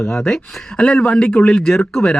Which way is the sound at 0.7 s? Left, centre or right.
Centre.